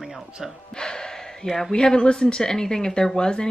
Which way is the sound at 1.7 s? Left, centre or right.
Left.